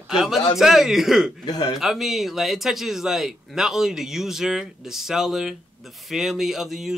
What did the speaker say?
I'm about to tell you. Go ahead. I mean, like, it touches like not only the user, the seller, the family of the user.